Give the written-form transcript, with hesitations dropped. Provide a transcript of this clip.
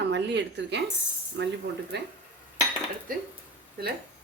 நான் மல்லி எடுத்திருக்கேன், மல்லி போட்டுக்கிறேன். அடுத்து இதில்